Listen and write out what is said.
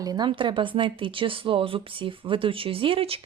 Нам треба знайти число зубців ведучої зірочки.